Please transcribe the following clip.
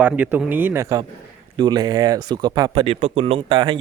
าลอยู่ตรงนี้นะครับ ดูแลสุขภาพพระเดชพระคุณหลวงตาให้